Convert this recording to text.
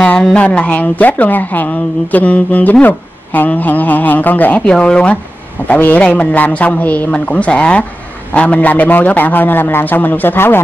Nên là hàng chết luôn nha, hàng chân dính luôn, hàng con GF vô luôn á. Tại vì ở đây mình làm xong thì mình cũng sẽ mình làm demo cho các bạn thôi, nên là mình làm xong mình cũng sẽ tháo ra.